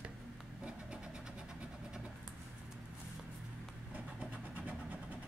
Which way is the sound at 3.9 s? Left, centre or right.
Right.